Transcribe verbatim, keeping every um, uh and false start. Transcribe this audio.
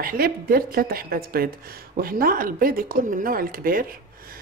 حليب دير ثلاثة حبات بيض، وهنا البيض يكون من النوع الكبير.